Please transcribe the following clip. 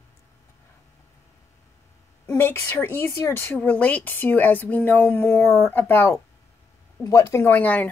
Makes her easier to relate to as we know more about what's been going on in